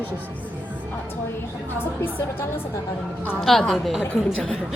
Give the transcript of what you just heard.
아, 저희 한 5 piece로 잘라서 나가는 게 괜찮아요? 아, 네네. 아, 그럼 좋아요.